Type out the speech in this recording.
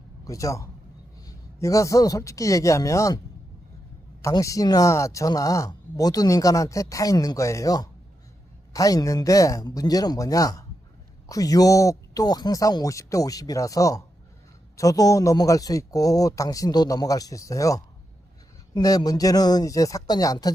그죠? 이것은 솔직히 얘기하면 당신이나 저나 모든 인간한테 다 있는 거예요. 다 있는데 문제는 뭐냐? 그 유혹도 항상 50대 50이라서 저도 넘어갈 수 있고 당신도 넘어갈 수 있어요. 근데 문제는 이제 사건이 안 터지.